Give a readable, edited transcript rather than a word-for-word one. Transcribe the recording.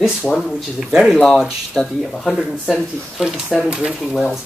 This one, which is a very large study of 127 drinking wells.